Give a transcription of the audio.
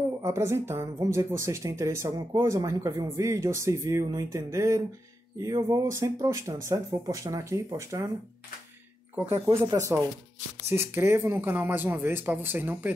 Apresentando. Vamos dizer que vocês têm interesse em alguma coisa, mas nunca viu um vídeo, ou se viu, não entenderam. E eu vou sempre postando, certo? Vou postando aqui, postando. Qualquer coisa, pessoal, se inscrevam no canal mais uma vez para vocês não perderem.